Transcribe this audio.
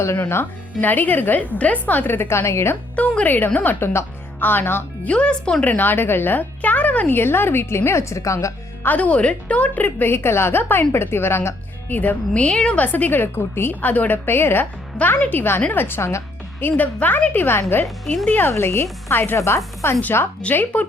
சொல்லணும்னா நடிகர்கள் ட்ரெஸ் மாத்துறதுக்கான இடம், தூங்குற இடம்னு மட்டும்தான். ஆனா யூஎஸ் போன்ற நாடுகள்ல கேரவன் எல்லார் வீட்லயுமே வச்சிருக்காங்க. அது ஒரு டோர் ட்ரிப் வெஹிக்கலாக பயன்படுத்தி வராங்க. இத மேலும் வசதிகளை கூட்டி அதோட பெயரை வேனிட்டி வேன்னு வச்சாங்க. இந்த வேனிட்டி வேன்கள் இந்தியாவிலேயே ஹைதராபாத், பஞ்சாப், ஜெய்ப்பூர்.